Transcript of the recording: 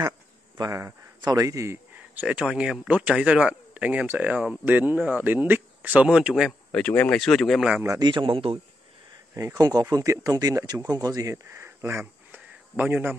Và sau đấy thì sẽ cho anh em đốt cháy giai đoạn, anh em sẽ đến đích sớm hơn chúng em. Bởi chúng em ngày xưa chúng em làm là đi trong bóng tối. Đấy, không có phương tiện thông tin đại chúng, không có gì hết. Làm bao nhiêu năm.